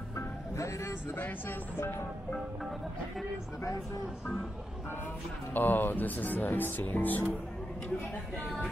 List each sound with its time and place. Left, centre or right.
5.5 s speech: left